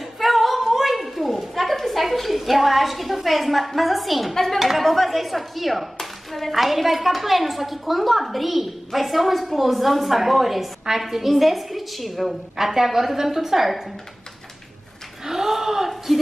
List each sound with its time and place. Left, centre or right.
0.2 s a sound: centre
4.6 s a woman's voice: centre
4.8 s speech: centre
12.5 s a woman's voice: centre
15.2 s a woman's voice: centre